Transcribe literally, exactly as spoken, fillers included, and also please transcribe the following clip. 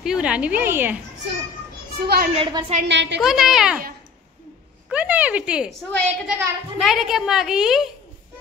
PU रानी भी आई है। सुबह hundred percent net. कौन आया, कौन आया बेटे? सुबह एक जगह रखा। मेरे क्या माँ गई।